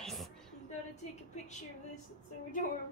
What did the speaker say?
You gotta take a picture of this. It's so adorable.